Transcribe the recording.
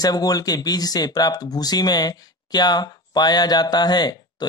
इसबगोल के बीज से प्राप्त भूसी में क्या पाया जाता है? तो